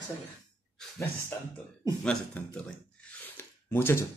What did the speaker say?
No haces tanto. No haces tanto reír. Muchachos,